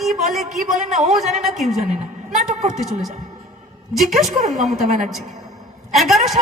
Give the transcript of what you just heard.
কি বলে কি বলে না ও জানে না, কেউ জানে না, নাটক করতে চলে যাবে। জিজ্ঞেস করুন মমতা ব্যানার্জিকে, 11।